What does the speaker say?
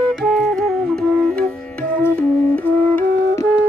(no speech)